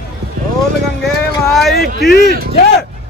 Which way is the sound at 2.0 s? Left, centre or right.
Left.